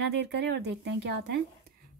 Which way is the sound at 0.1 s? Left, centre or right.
Right.